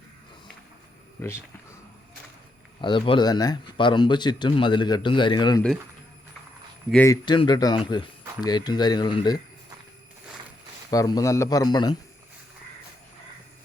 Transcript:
അതേപോലെ തന്നെ പറമ്പ് ചുറ്റും മതിൽക്കെട്ടും കാര്യങ്ങളുണ്ട്. ഗേറ്റ് ഉണ്ട് കേട്ടോ, നമുക്ക് ഗേറ്റും കാര്യങ്ങളുണ്ട്. പറമ്പ് നല്ല പറമ്പാണ്.